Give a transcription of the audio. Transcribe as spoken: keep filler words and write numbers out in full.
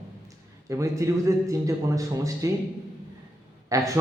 এবং এই ত্রিভুজের তিনটে কোণের সমষ্টি একশো।